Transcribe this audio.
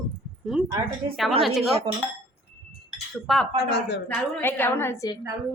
কেমন হয়েছে গো? সুপার। এই কেমন হয়েছে?